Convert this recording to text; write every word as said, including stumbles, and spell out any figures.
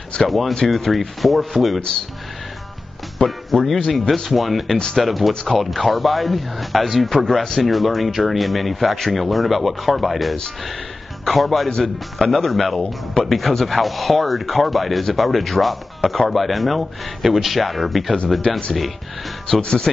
It's got one, two, three, four flutes, but we're using this one instead of what's called carbide. As you progress in your learning journey in manufacturing, you'll learn about what carbide is. Carbide is a, another metal, but because of how hard carbide is, if I were to drop a carbide end mill, it would shatter because of the density. So it's the same.